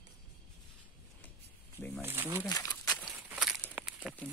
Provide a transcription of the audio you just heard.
Bem mais dura. Tá aqui.